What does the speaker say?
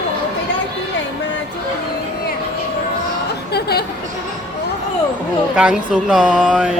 ไปได้ที่ไหนมาชุดนี้เนี่ย โอ้โห โอ้โหกางสูงหน่อย